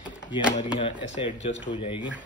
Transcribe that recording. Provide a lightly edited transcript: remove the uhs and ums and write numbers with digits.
ये हमारी यहाँ ऐसे एडजस्ट हो जाएगी।